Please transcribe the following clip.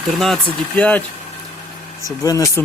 14,5, щоб ви не.